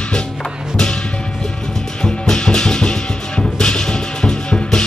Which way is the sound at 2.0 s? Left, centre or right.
Centre.